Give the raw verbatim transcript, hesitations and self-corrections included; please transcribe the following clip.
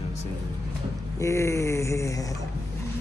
إيه.